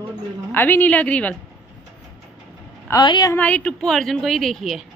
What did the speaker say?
अभी नहीं लग रही बल। और ये हमारी टुप्पू अर्जुन को ही देखिए।